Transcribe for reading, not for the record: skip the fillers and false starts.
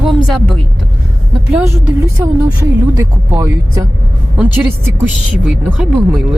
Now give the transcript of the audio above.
Забито. На пляжу дивлюся, воно ще й люди купаються. Он через ці кущі видно, хай Бог милує.